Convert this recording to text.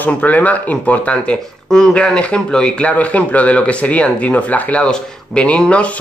Un problema importante. Un gran ejemplo y claro ejemplo de lo que serían dinoflagelados benignos.